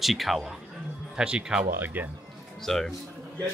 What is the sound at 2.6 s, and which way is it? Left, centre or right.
Speech, centre.